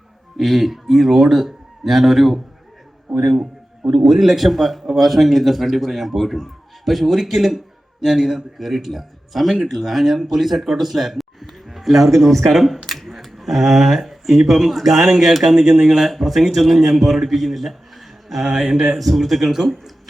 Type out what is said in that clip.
ഈ റോഡ് ഞാനൊരു ഒരു ഒരു ഒരു ലക്ഷം പ്രാവശ്യമെങ്കിലും ഇതിന്റെ ഫ്രണ്ടിൽ കൂടെ ഞാൻ പോയിട്ടുണ്ട്. പക്ഷെ ഒരിക്കലും ഞാൻ ഇതിനകത്ത് കയറിയിട്ടില്ല, സമയം കിട്ടില്ല. ഞാൻ പോലീസ് ഹെഡ് ക്വാർട്ടേഴ്സിലായിരുന്നു. എല്ലാവർക്കും നമസ്കാരം. ഇനിയിപ്പം ഗാനം കേൾക്കാൻ നിൽക്കുന്ന നിങ്ങളെ പ്രസംഗിച്ചൊന്നും ഞാൻ ബോറടിപ്പിക്കുന്നില്ല. എന്റെ സുഹൃത്തുക്കൾക്കും.